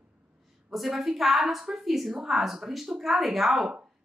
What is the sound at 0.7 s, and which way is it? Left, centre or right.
A woman's voice, centre.